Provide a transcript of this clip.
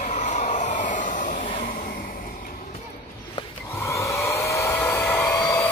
(no speech)